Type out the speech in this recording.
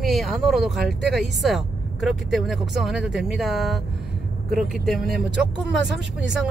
안 얼어도 갈 때가 있어요. 그렇기 때문에 걱정 안 해도 됩니다. 그렇기 때문에 뭐 조금만 30분 이상.